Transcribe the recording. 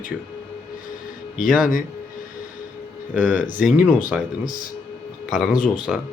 Yani zengin olsaydınız, paranız olsa.